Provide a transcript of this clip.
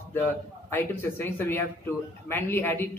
the items you're selling, so we have to manually add it.